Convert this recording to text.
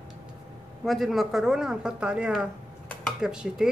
وادي المكرونه هنحط عليها كبشتين.